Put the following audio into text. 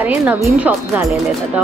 नवीन shop झालेले आहेत आता.